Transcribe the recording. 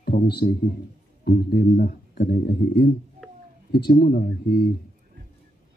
Thongsei hi vuilemna kanei ahin. Hiche muna hi.